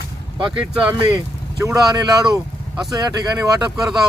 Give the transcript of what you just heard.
पाकिटचं आम्ही चिवडा आणि लाडू असं या ठिकाणी वाटप करत आहोत.